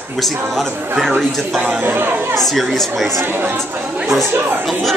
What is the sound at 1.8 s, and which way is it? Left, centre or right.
Speech, right.